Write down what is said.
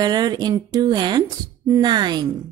Color in 2 and 9.